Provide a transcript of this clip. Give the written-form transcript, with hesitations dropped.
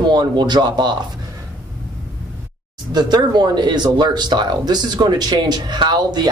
One will drop off. The third one is AlertStyle. This is going to change how the